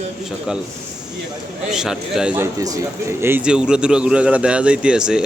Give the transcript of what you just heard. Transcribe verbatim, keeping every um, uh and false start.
সকাল সাতটায় যাইতেছি। এই যে উড়াদুরা ঘুরাগাড়া দেখা যাইতেছে।